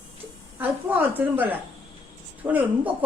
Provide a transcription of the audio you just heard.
அதுக்கும் அவர் திரும்பலை. துணி ரொம்ப.